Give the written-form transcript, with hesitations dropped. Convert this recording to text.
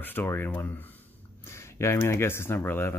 Story in one. Yeah, I mean, I guess it's number 11.